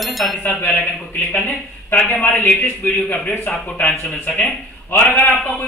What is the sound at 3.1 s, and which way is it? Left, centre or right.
Speech, left.